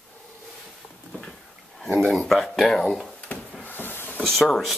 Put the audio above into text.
And then back down the service.